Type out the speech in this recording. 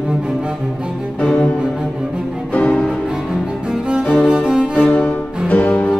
(no speech)